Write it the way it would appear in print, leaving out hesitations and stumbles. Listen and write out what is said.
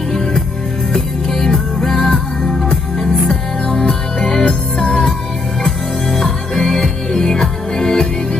You came around and sat on my bedside. I believe.